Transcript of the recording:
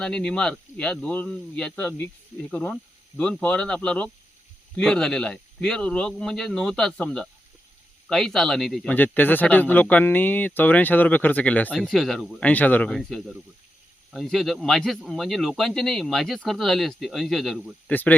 आणि निमार्क या दोन याचा मिक्स हे करून दोन फवाऱ्यात आपला रोग क्लिअर झालेला आहे. क्लिअर रोग म्हणजे नव्हताच समजा, काहीच आला नाही त्याच्यावर. म्हणजे त्याच्यासाठीच लोकांनी 84,000 रुपये खर्च केले असतील. 80,000 रुपये. 80,000 रुपये. 80,000 रुपये, 80,000 माझेच, म्हणजे लोकांचे नाही, माझेच खर्च झाले असते 80,000 रुपये. ते स्प्रे.